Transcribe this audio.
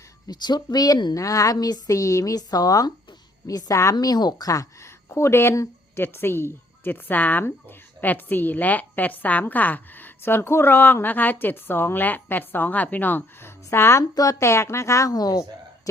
ชุดวินนะคะ มี 4 มี 2 มี 3 มี 6 ค่ะ คู่เด่น 74 73 84 และ 83 ค่ะ ส่วนคู่รองนะคะ 72 และ 82 ค่ะพี่น้อง 3 ตัวแตกนะคะ 6